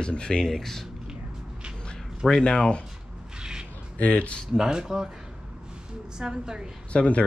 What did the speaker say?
In Phoenix. Right now, it's 9 o'clock? 7:30. 7:30.